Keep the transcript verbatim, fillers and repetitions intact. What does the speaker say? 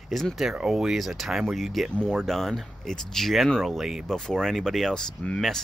Isn't there always a time where you get more done? It's generally before anybody else messes.